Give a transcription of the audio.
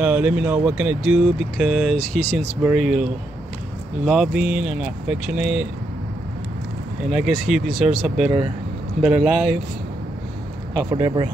Let me know what can I do, because he seems very loving and affectionate, and I guess he deserves a better life, a forever.